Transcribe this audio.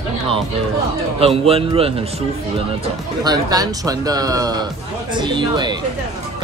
很好喝，很温润，很舒服的那种，很单纯的鸡味。